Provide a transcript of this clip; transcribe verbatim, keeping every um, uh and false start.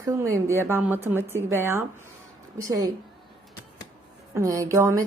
Sıkılmayayım diye ben matematik veya şey e, geometri.